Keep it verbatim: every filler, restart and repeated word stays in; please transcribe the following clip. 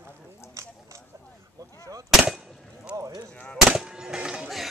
Lucky shot. Oh, his is.